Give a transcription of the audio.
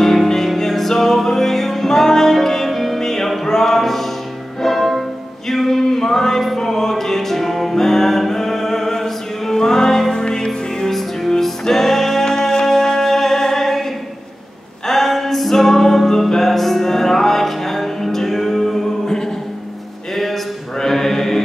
Evening is over, you might give me a brush. You might forget your manners, you might refuse to stay. And so the best that I can do is pray.